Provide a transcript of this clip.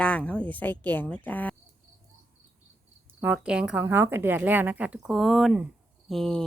ล้างเฮาสิใส่แกงนะจ้า หม้อแกงของเฮาก็เดือดแล้วนะคะทุกคน นี่